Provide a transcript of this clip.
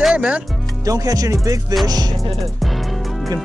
Hey, man. Don't catch any big fish. You can.